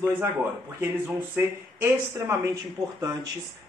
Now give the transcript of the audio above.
Dois agora, porque eles vão ser extremamente importantes.